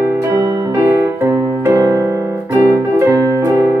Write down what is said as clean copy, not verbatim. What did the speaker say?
(no speech)